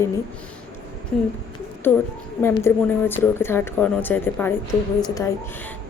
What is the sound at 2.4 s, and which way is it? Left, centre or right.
A woman's voice, centre.